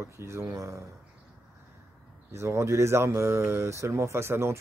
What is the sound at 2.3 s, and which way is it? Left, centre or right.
Speech, right.